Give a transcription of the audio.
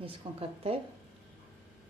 ملي تكون كطيب.